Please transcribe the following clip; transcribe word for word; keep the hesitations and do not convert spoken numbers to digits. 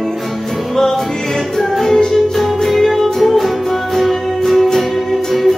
มากเพียงไหนฉันจะไม่ยอมพูดไป